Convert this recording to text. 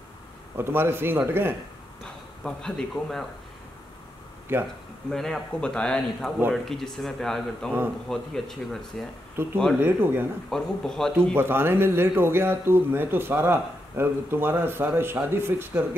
और तुम्हारे सींग हट गए। पापा देखो, मैं क्या मैंने आपको बताया नहीं था, वो लड़की जिससे मैं प्यार करता हूँ वो बहुत ही अच्छे घर से है। तो तू लेट हो गया ना, और वो बहुत तू बताने में लेट हो गया। तो मैं तो सारा तुम्हारा सारा शादी फिक्स करके।